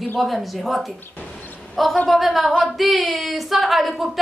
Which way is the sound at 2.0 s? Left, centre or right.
Centre.